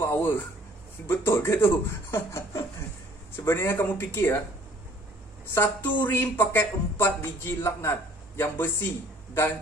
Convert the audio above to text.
Hour. Betul ke tu? Sebenarnya kamu fikir ya, satu rim pakai 4 biji lug nut yang besi dan